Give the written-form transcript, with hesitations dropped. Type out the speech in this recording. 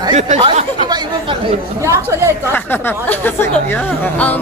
Ay, iba-iba pala yun. Yeah, actually, I thought she's a model. Kasi, yeah. Oo.